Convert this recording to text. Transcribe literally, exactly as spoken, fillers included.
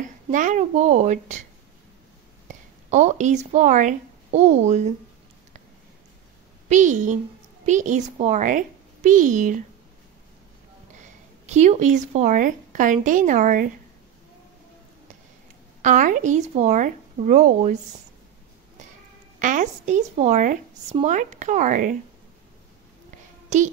narrowboat. O is for owl. P. P is for pear. Q is for container. R is for rose. S is for smart car. T.